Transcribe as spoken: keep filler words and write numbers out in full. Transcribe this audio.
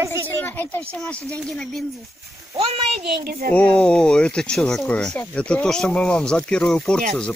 Это все наши деньги на бензин. Он мои деньги забрал. О, это что такое? Это то, что мы вам за первую порцию.